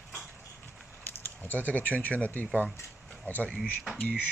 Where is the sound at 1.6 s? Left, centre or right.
Left.